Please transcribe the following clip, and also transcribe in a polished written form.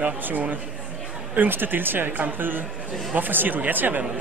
Nå, Simone. Yngste deltager i Grand Prixet. Hvorfor siger du ja til at være med?